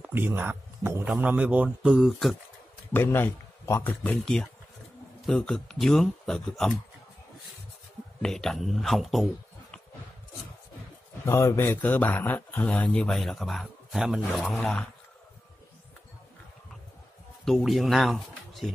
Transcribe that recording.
Điện áp 450V từ cực bên này qua cực bên kia, từ cực dương tới cực âm để tránh hỏng tụ. Rồi về cơ bản á, là như vậy là các bạn, theo mình đoán là tụ điện nào thì.